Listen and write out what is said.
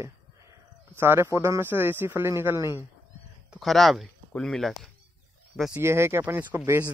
तो सारे पौधों में से ऐसी फली निकलनी है, तो ख़राब है कुल मिला के। बस ये है कि अपन इसको बेच।